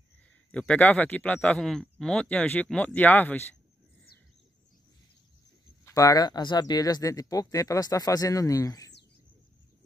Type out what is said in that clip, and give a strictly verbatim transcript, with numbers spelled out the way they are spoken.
Eu pegava aqui, plantava um monte de angico, um monte de árvores, para as abelhas, dentro de pouco tempo, elas estão fazendo ninho.